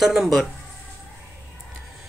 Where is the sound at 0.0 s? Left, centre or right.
Centre.